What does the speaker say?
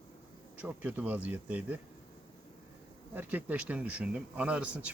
Çok kötü vaziyetteydi. Erkekleştiğini düşündüm. Ana arısını